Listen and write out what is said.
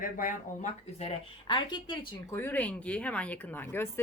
Ve bayan olmak üzere. Erkekler için koyu rengi hemen yakından göstereyim.